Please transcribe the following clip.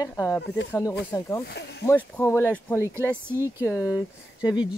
À peut-être 1,50 €. Moi je prends, voilà, je prends les classiques. J'avais du